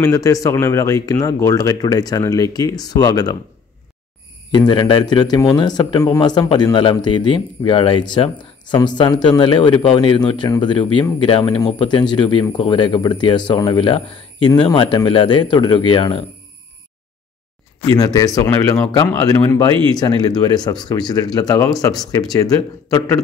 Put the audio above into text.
ഇന്നത്തെ സ്വർണ്ണവില അറിയിക്കുന്ന gold rate today ചാനലിലേക്ക് സ്വാഗതം. ഇന്ന് 2023 സെപ്റ്റംബർ മാസം 14-ാം തീയതി വ്യാഴാഴ്ച. സംസ്ഥാനത്ത് ഇന്നലെ ഒരു പവന് 280 രൂപയും ഗ്രാമിന് 35 രൂപയും കുറവ് രേഖപ്പെടുത്തിയ സ്വർണ്ണവില ഇന്ന് മാറ്റമില്ലാതെ തുടരുകയാണ്. ഇന്നത്തെ സ്വർണ്ണവില നോക്കാം. അതിനു മുൻപായി ഈ ചാനൽ ഇതുവരെ സബ്സ്ക്രൈബ് ചെയ്തിട്ടില്ലാത്തവർ സബ്സ്ക്രൈബ് ചെയ്ത് തൊട്ടടുത്ത